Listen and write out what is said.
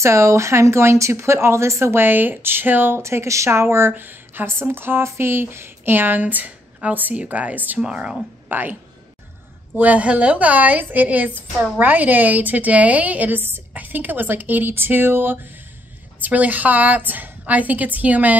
So I'm going to put all this away, chill, take a shower, have some coffee, and I'll see you guys tomorrow. Bye. Well, hello guys. It is Friday today. It is, I think it was like 82. It's really hot. I think it's humid.